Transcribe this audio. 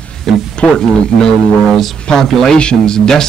Important known worlds, populations.